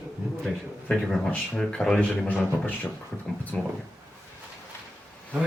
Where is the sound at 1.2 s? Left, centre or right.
Centre.